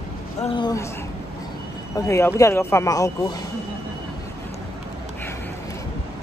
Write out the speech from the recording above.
Okay, y'all, we gotta go find my uncle.